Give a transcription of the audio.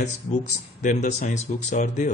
Books than the science books are there.